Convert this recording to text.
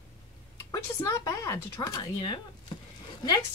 Which is not bad to try, you know. Next